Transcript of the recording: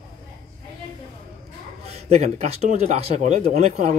দেখেন কাস্টমার যেটা আশা করে যে অনেকক্ষণ আগুন।